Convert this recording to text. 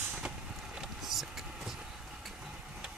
Second. Okay.